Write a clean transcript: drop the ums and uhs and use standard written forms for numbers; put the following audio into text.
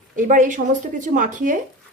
এবার এই সমস্ত কিছু মাখিয়ে